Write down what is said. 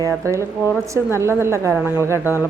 യാത്രയിൽ കുറച്ച് നല്ല നല്ല കാരണങ്ങൾ കേട്ടോ. നല്ല.